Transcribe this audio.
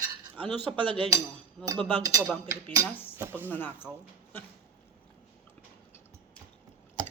Ano sa palagay nyo? Magbabago pa ba ang Pilipinas sa pagnanakaw?